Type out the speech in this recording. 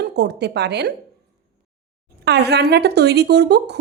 করতে পারেন। আর রান্নাটা তৈরি করব।